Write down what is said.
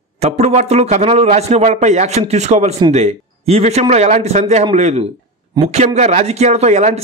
తప్పుడు వార్తలు, కథనాలు రాసిన వాళ్లపై యాక్షన్ తీసుకోవాల్సిందే. ఈ విషయంలో ఎలాంటి సందేహం లేదు. ముఖ్యంగా రాజకీయాలతో ఎలాంటి